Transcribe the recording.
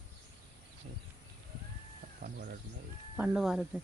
పండు వారుతుంది.